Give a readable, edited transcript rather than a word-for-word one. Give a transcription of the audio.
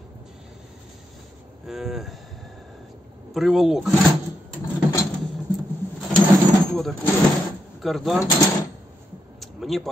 Приволок вот такой кардан. Мне